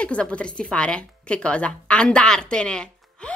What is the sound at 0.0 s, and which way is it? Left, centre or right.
A woman's voice, left.